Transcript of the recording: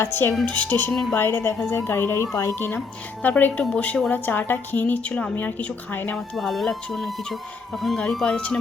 যাচ্ছি এখন স্টেশনের বাইরে, দেখা যায় গাড়ি টাড়ি পাই কি না। তারপরে একটু বসে ওরা চাটা খেয়ে নিচ্ছিলো, আমি আর কিছু খাই না, আমার তো ভালো লাগছিলো না কিছু। তখন গাড়ি পাওয়া যাচ্ছে না।